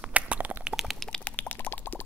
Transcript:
(no speech)